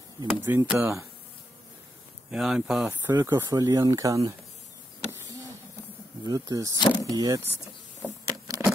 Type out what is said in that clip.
Im Winter ja ein paar Völker verlieren kann, wird es jetzt.